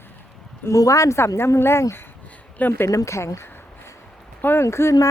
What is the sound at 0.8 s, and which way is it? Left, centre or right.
A woman's voice, left.